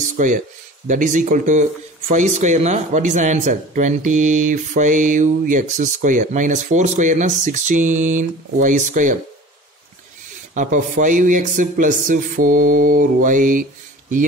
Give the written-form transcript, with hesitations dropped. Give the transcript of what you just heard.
Square, that is equal to 5 square na what is the answer? 25x square minus 4 square na 16y square. அப்போ 5x plus 4y.